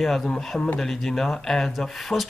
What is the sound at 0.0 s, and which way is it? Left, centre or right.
Speech, centre.